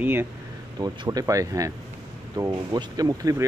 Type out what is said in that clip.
नहीं है, तो छोटे पाए हैं। तो गोश्त के मुख्तलिफ।